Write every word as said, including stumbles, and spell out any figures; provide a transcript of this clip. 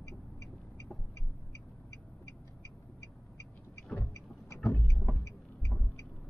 (no speech)